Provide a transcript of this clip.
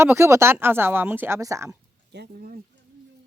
บ่คือบ่ตัดเอาสาวว่ามึงสิเอาไปสาม จักมัน